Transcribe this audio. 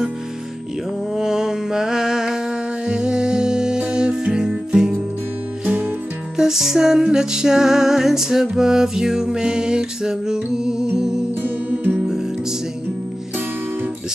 You're my everything. The sun that shines above you makes the bluebird sing. The